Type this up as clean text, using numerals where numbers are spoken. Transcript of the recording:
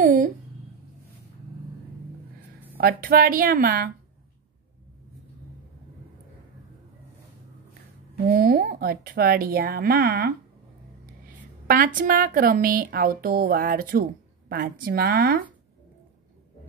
હું અઠવાડિયામાં પાંચમા ક્રમે આવતો વાર છું. પાંચમા.